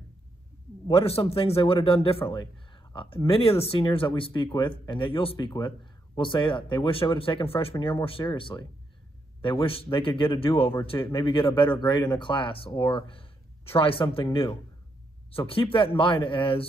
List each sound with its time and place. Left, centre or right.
0.8 s a man's voice: left